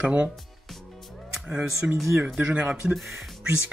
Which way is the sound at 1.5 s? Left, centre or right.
Right.